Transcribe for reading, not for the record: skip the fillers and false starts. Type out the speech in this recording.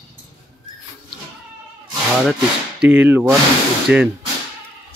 Bharat steel work Ujjain.